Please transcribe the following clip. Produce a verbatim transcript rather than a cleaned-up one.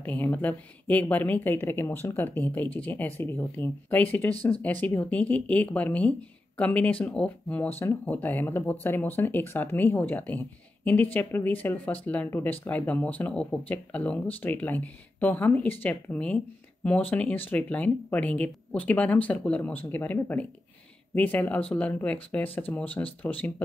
हैं, मतलब एक बार में ही कई तरह के मोशन करती हैं। कई चीज़ें ऐसी भी होती हैं, कई सिचुएशंस ऐसी भी होती हैं कि एक बार में ही combination of motion होता है, मतलब बहुत सारे मोशन एक साथ में ही हो जाते हैं। In this chapter we shall first learn to describe the motion of object along straight line. तो हम इस चैप्टर में motion in straight line पढ़ेंगे, उसके बाद हम सर्कुलर मोशन के बारे में पढ़ेंगे। We shall also learn to express such motions through simple।